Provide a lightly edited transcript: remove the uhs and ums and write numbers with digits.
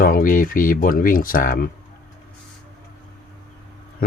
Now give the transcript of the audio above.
อง VIP บนวิ่ง 3